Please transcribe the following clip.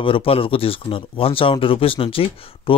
రూపాయల వరకు తీసుకున్నారు. 170 రూపీస్ నుంచి 2.